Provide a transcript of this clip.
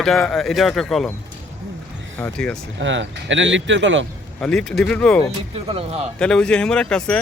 এটাও একটা কলম। হ্যাঁ, ঠিক আছে। হ্যাঁ, এটা লিফটের কলম। Lift lift. লিফটের কলম, হ্যাঁ। তাহলে ওই যে হেমুর একটা আছে।